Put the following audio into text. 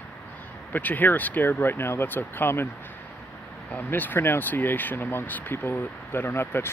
But you hear scared right now. That's a common mispronunciation amongst people that are not that